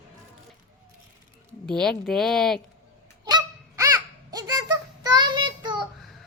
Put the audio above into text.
দেখ দেখ। এটা তো টমেটো।